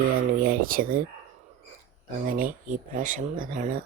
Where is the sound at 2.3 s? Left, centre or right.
Right.